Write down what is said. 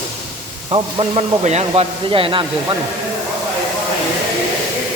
เฮามันบ่เป็นหยังว่าจะให้น้ำถึงมัน